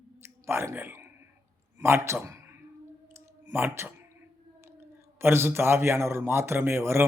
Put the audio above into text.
பாருங்கள், மாற்றம், மாற்றம் பரிசுத்த ஆவியானவர்கள் மாத்திரமே வரும்.